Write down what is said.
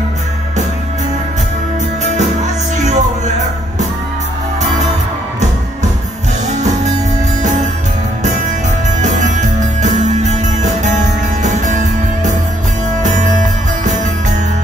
I see you over there.